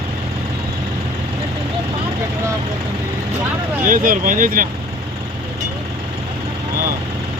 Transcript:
లేదు సార్, పని చేసిన.